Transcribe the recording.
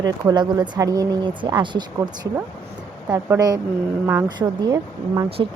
খোলাগুলো ছাড়িয়ে নিয়েছে, আশিস করছিল। তারপরে মাংস দিয়ে মাংসের।